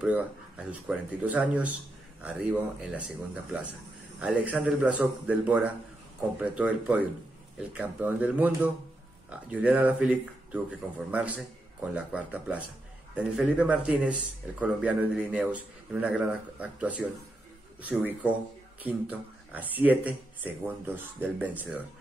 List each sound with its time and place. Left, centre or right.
0.0 s speech: centre
4.2 s speech: centre